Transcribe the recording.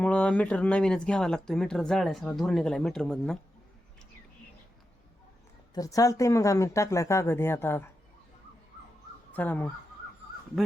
Metre नवीनच घ्यावा लागतो. मीटर जाळ्या सगळा धूर निघालाय मीटरमधनं. तर चालतंय मग, आम्ही टाकलाय कागद हे आता. चला मग.